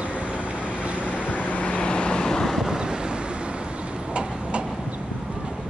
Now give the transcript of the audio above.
(no speech)